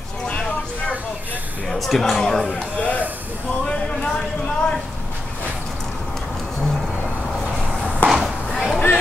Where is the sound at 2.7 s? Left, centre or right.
Left.